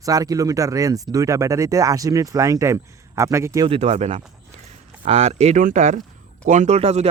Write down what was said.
4 kilometre range, দুইটা ব্যাটারিতে 80 minute flying time আপনাকে কেউ দিতে পারবে না। আর এই ড্রোনটার কন্ট্রোলটা যদি